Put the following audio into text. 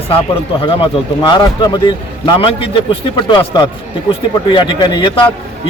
6पर्यंत हंगामा चालतो. महाराष्ट्रामधील नामांकित जे कुस्तीपटू असतात ते कुस्तीपटू या ठिकाणी येतात.